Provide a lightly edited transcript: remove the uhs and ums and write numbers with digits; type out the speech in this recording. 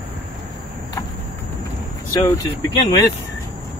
So to begin with,